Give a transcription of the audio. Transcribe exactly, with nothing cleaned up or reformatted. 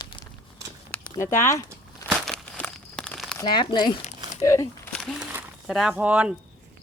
นะจ๊ะ แป๊บหนึ่ง ชฎาพร